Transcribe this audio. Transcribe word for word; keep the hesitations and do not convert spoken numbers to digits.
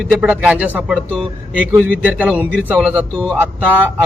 विद्यापीठात गांजा सापडतो, एकवीस विद्यार्थ्याला उंदीर चावला जातो. आता.